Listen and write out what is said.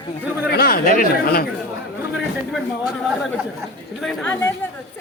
అన్నా, లేకండి, అన్నా. సెంటిమెంట్ మా వారు దాకా వచ్చారు. ఎందుకంటే.